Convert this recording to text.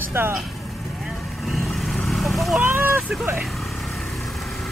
した。ここ、わー、すごい。